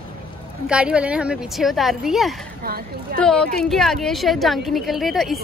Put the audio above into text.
गाड़ी वाले ने हमें पीछे उतार दी है। हाँ, तो क्योंकि आगे शायद झांकी निकल रही है तो।